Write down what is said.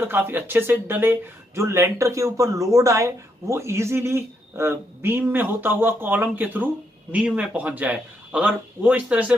काफी अच्छे से डले, जो लेंटर के ऊपर लोड आए वो इजीली बीम में होता हुआ कॉलम के थ्रू नींव में पहुंच जाए। अगर वो इस तरह से।